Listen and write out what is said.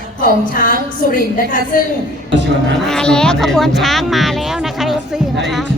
ของช้างสุรินทร์นะคะ ซึ่ง มาแล้วขบวนช้างมาแล้วนะคะ FC นะคะ